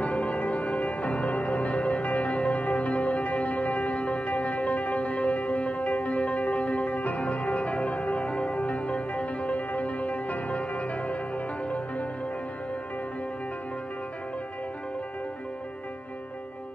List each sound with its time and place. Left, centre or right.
0.0 s music: left